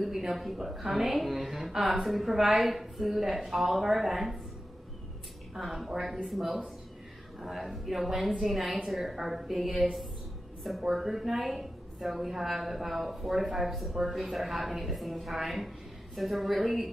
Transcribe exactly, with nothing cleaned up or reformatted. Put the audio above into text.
We know people are coming. Mm-hmm. Um, so we provide food at all of our events, um, or at least most. Um, you know, Wednesday nights are our biggest support group night. So we have about four to five support groups that are happening at the same time. So it's a really